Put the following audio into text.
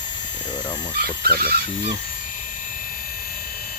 Y ahora vamos a cortarla así.